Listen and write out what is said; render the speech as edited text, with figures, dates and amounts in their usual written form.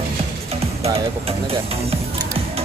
Trời ơi, cục thịt nữa kìa.